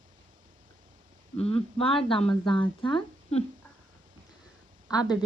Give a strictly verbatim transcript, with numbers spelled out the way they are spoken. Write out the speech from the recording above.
Hmm, vardı ama zaten. Hı. Abi.